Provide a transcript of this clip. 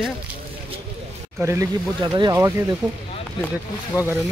करेले की बहुत ज़्यादा ही आवक है। देखो, ये देखो सूखा करेला।